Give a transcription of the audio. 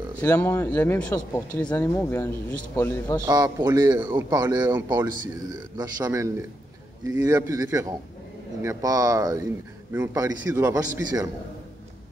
C'est la même chose pour tous les animaux ou bien juste pour les vaches? Ah, on parle ici de la chamelle, il est un peu différent. Il n'y a pas, mais on parle ici de la vache spécialement.